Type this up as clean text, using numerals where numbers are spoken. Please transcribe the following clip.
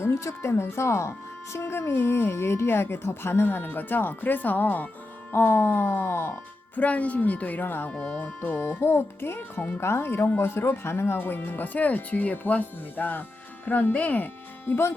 응축되면서 신금이 예리하게 더 반응하는 거죠. 그래서 불안 심리도 일어나고 또 호흡기, 건강 이런 것으로 반응하고 있는 것을 주의해 보았습니다. 그런데 이번